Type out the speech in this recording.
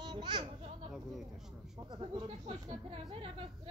Do góry też. No. Kubuś, tak chodź na trawę, Rawa.